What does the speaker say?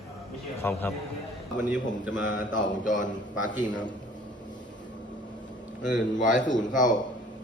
พร้อมครับ วันนี้ผมจะมาต่อวงจร parking นะครับY 0เข้า